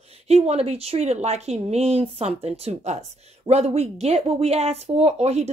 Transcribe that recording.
He want to be treated like he means something to us. Whether we get what we ask for or he